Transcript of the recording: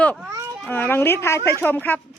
บังลิศพาไปชมครับ